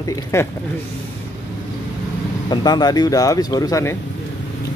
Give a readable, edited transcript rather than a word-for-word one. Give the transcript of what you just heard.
Kentang tadi udah habis barusan ya.